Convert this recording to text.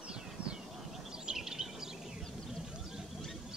(no speech)